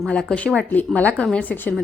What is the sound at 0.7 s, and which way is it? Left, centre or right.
A woman's voice, left.